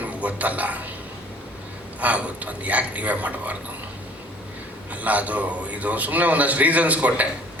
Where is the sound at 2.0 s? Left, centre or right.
Right.